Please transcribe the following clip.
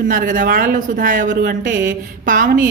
ఉన్నారు కదా, వాళ్ళల్లో సుధా ఎవరు అంటే పావని.